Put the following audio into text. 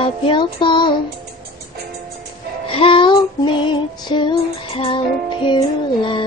Up your phone. Help me to help you.